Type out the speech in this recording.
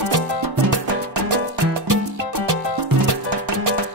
(no speech)